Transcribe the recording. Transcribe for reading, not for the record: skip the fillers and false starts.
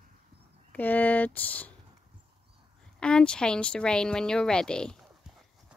Good. And change the rein when you're ready.